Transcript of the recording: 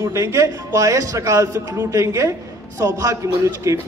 लूटेंगे, voice सकाल सुख लूटेंगे, सौभाग्य मनुष्य के।